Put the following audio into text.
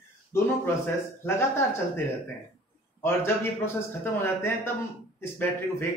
दोनों प्रोसेस लगातार चलते रहते हैं और जब ये प्रोसेस खत्म हो जाते हैं तब इस बैटरी को फेंक।